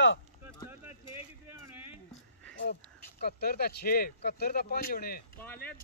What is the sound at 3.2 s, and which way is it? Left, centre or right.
Speech, left.